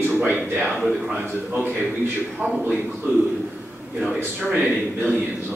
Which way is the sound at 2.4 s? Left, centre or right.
Right.